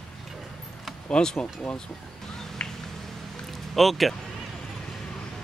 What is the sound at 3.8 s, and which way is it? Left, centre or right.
Speech, centre.